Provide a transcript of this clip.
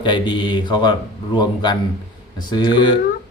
ใจดีเขาก็รวมกันซื้อ